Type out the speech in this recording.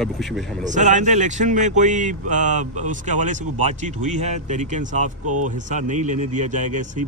खुशी में शामिल हो। सर, आइंदा इलेक्शन में कोई उसके हवाले से कोई बातचीत हुई है? तहरीक इंसाफ को हिस्सा नहीं लेने दिया जाएगा इसी।